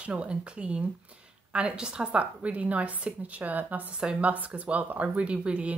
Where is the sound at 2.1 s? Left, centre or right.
Right.